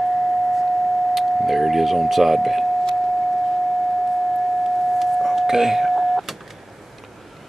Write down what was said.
There it is on sideband. Okay.